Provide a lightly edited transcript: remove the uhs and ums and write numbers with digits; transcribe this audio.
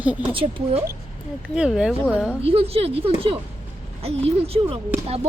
쟤 보여? 그게 왜 보여? 니 손 치워, 니 손 치워. 아니, 니 손 치우라고. 나.